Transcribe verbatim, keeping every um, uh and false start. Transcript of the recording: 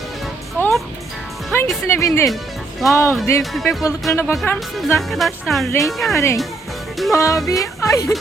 Hop. Hangisine bindin? Wow, dev köpek balıklarına bakar mısınız arkadaşlar? Rengarenk. Mavi. Ay.